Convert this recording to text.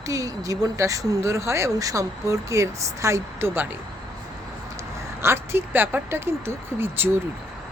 জীবনটা সুন্দর হয় এবং সম্পর্কের স্থায়িত্ব বাড়ে। আর্থিক ব্যাপারটা কিন্তু খুবই জরুরি।